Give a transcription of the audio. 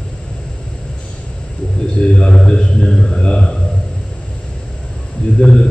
اوہ کسے آرٹسٹ نے بنایا۔ جدھر۔